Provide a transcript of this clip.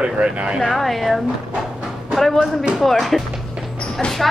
Right now, you know. Now I am. But I wasn't before.